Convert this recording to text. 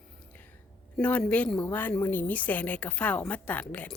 นอนเว็นมื้อวาน มื้อนี้มีแสงแดดก็ฟ้าวออกมาตากแดด